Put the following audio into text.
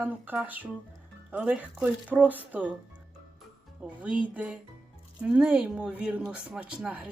Кашу легко й просто. Вийде неймовірно смачна.